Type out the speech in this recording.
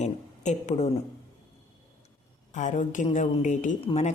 నేను ఎప్పుడూను ఆరోగ్యంగా ఉండేటి మన.